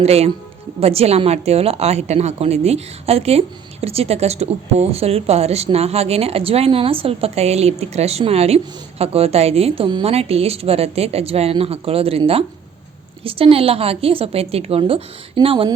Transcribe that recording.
ಅಂದರೆ ಬಜ್ಜಿ ಎಲ್ಲ ಮಾಡ್ತೀವಲ್ಲ, ಆ ಹಿಟ್ಟನ್ನು ಹಾಕ್ಕೊಂಡಿದ್ದೀನಿ. ಅದಕ್ಕೆ ರುಚಿ ತಕ್ಕಷ್ಟು ಉಪ್ಪು, ಸ್ವಲ್ಪ ಅರಿಶಿನ, ಹಾಗೆಯೇ ಅಜ್ವಾಯಿನ ಸ್ವಲ್ಪ ಕೈಯಲ್ಲಿ ಎತ್ತಿ ಕ್ರಷ್ ಮಾಡಿ ಹಾಕ್ಕೊಳ್ತಾ ಇದ್ದೀನಿ. ತುಂಬಾ ಟೇಸ್ಟ್ ಬರುತ್ತೆ ಅಜ್ವಾಯಿನನ್ನು ಹಾಕ್ಕೊಳ್ಳೋದ್ರಿಂದ. ಇಷ್ಟನ್ನೆಲ್ಲ ಹಾಕಿ ಸ್ವಲ್ಪ ಎತ್ತಿಟ್ಕೊಂಡು ಇನ್ನು ಒಂದು.